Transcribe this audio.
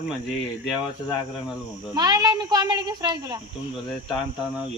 म्हणजे देवाचं जागरणाला म्हणून राहिलो मी. मला मी कॉमेडी दिसू राहील तुला. तुमचं लय ताण तणाव.